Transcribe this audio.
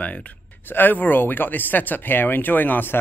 Mode. So overall, we got this setup here, we're enjoying ourselves.